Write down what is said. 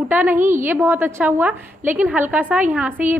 टूटा नहीं, ये बहुत अच्छा हुआ, लेकिन हल्का सा यहाँ से ये